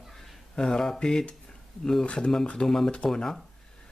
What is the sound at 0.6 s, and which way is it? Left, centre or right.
Speech, centre.